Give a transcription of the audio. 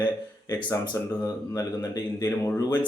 Exam centre നൽകുന്നുണ്ട്. ഇന്ത്യയിലെ മുഴുവൻ.